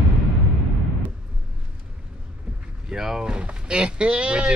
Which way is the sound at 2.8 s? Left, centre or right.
Centre.